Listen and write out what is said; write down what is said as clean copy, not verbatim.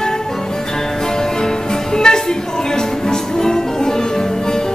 Mas ficou este costume.